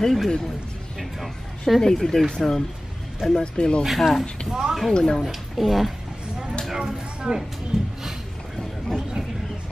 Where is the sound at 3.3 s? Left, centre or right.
Left.